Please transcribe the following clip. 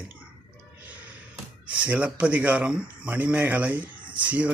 Silappatikaram, Manimekalai, Seevaka.